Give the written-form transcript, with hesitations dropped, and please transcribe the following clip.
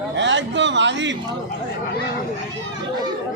একদম আলিফ।